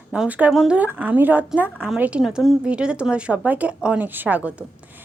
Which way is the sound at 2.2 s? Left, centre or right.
Centre.